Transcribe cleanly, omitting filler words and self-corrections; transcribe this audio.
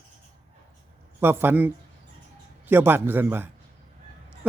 ว่าฝันเกี่ยวบ้านว่าซั่นว่า